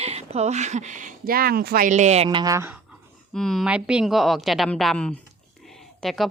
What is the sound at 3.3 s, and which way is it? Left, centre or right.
Speech, centre.